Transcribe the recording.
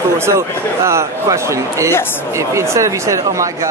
Cool. So, question. Yes. If instead of you said, oh my God.